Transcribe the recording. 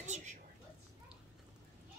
Because you're short.